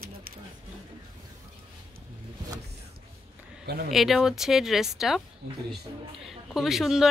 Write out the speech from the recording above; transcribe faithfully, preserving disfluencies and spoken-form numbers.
এটা হচ্ছে ড্রেসটা, খুবই সুন্দর।